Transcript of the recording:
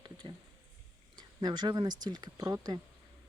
Тоді? Невже ви настільки проти?